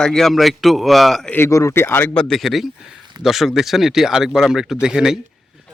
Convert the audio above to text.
আগে আমরা একটু এই গরুটি আরেকবার দেখে নিই। দর্শক দেখছেন, এটি আরেকবার আমরা একটু দেখে নেই।